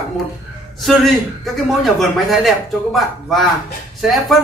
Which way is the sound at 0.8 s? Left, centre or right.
Centre.